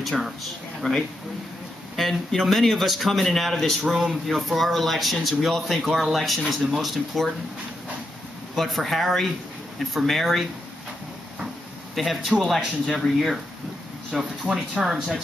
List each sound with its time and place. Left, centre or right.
0.2 s speech: centre
2.0 s speech: centre
8.5 s speech: centre
11.9 s speech: centre